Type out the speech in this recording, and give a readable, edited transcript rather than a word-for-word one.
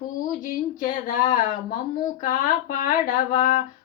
పూజించెదా మమ్ము కాపాడవా.